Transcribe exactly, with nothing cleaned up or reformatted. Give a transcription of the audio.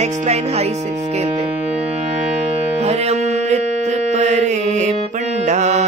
Next line high سے سکیل تے۔ ہر امرت بھرے بھنڈار۔